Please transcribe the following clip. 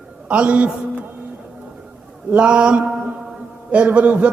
আলিফ, লাম, এরপরে উপরে।